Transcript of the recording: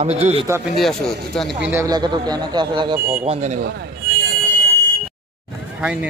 আমি জোতা পিন্ধি আছোঁ, জোতা নিপিন্ধাবিলাকেতো কেনেকৈ আছে তাকে ভগৱান জানিব। ফাইনেল।